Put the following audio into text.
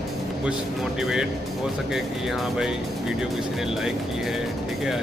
कुछ मोटिवेट हो सके कि हाँ भाई वीडियो किसी ने लाइक की है, ठीक है।